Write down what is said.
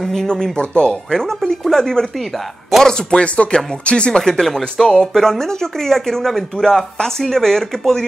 A mí no me importó, era una película divertida. Por supuesto que a muchísima gente le molestó, pero al menos yo creía que era una aventura fácil de ver que podría